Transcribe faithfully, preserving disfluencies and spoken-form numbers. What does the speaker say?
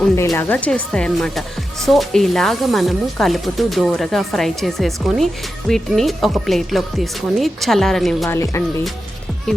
ఉండేలాగా చేస్తాయి అన్నమాట. సో ఇలాగ మనము కలుపుతూ దోరగా ఫ్రై చేసేసుకొని వీటిని ఒక ప్లేట్లోకి తీసుకొని చల్లారనివ్వాలి అండి.